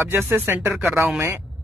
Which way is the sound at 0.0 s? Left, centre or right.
Right.